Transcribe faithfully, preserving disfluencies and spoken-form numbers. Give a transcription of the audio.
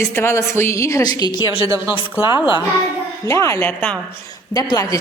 Діставала свої іграшки, які я вже давно склала. Ляля, та. Де плаття?